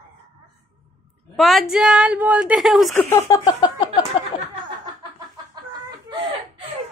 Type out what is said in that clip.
Puzzle बोलते हैं उसको।